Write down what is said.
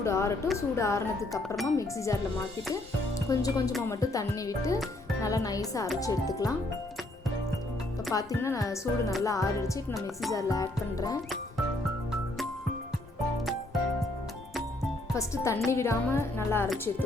சூடு ஆறட்டும். சூடு ஆறுனதுக்கு அப்புறமா மிக்ஸி ஜாரில் மாற்றிட்டு கொஞ்சம் கொஞ்சமாக மட்டும் தண்ணி விட்டு நல்லா நைஸாக அரைச்சி எடுத்துக்கலாம். இப்போ பார்த்திங்கன்னா நான் சூடு நல்லா ஆறிடுச்சு. இப்போ நான் மிக்ஸி ஜாரில் ஆட் பண்ணுறேன். ஃபஸ்ட்டு தண்ணி விடாமல் நல்லா அரைச்சி எடுத்து.